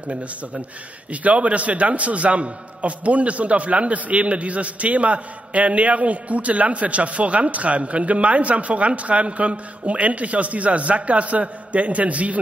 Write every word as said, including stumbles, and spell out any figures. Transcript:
Ministerin. Ich glaube, dass wir dann zusammen auf Bundes- und auf Landesebene dieses Thema Ernährung, gute Landwirtschaft vorantreiben können, gemeinsam vorantreiben können, um endlich aus dieser Sackgasse der intensiven